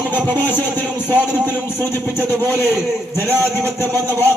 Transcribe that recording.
പ്രഭാഷണത്തിലും സ്വാഗതത്തിലും സൂചിപ്പിച്ചതുപോലെ ജനാധിപത്യം എന്ന.